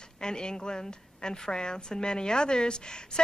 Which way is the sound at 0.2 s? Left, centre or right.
Left.